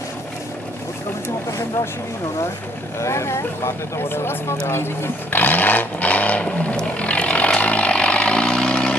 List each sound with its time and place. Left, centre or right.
3.0 s speech: left
5.3 s vehicle: left